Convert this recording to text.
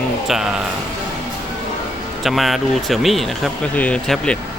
จะมาดูเสี่ยวมี่นะครับ ก็คือแท็บเล็ต